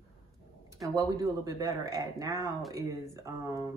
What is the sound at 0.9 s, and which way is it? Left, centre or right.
Speech, centre.